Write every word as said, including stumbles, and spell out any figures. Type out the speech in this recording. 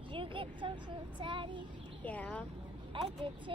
Did you get some fruits, Addie? Yeah. I did too.